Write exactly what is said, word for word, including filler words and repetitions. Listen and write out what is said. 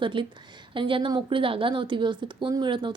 करलीत आणि ज्यांना मोकळी जागा नव्हती, व्यवस्थित ऊन मिळत नव्हतं.